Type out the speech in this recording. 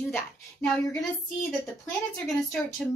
Do that. Now you're going to see that the planets are going to start to